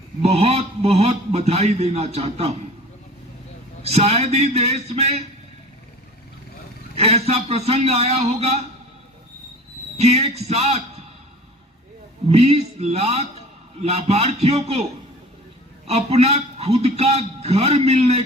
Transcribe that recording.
बहुत बहुत बधाई देना चाहता हूं। शायद ही देश में ऐसा प्रसंग आया होगा कि एक साथ 20 लाख लाभार्थियों को अपना खुद का घर मिलने।